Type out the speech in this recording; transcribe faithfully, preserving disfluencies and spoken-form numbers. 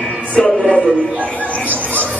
Send revenue.